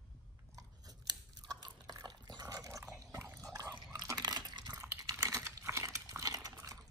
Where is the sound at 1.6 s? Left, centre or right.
Right.